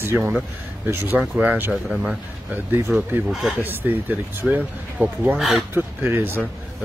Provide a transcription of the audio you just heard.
Décision-là. Mais je vous encourage à vraiment développer vos capacités intellectuelles pour pouvoir être tout présent.